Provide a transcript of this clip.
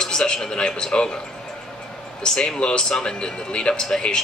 Possession of the night was Ogum, the same Lo summoned in the lead up to the Haitian.